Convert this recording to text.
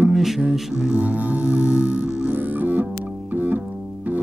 የምሸሽ ነኝ።